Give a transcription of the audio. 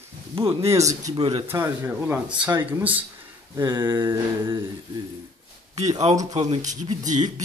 Bu ne yazık ki böyle tarihe olan saygımız bir Avrupalı'nınki gibi değil.